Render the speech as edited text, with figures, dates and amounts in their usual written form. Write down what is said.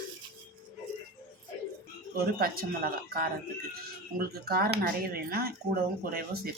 ஒரு பச்சை மிளகா காரத்துக்கு. உங்களுக்கு காரம் நிறைய வேணால் கூடவும் குறைவும் சேர்த்து.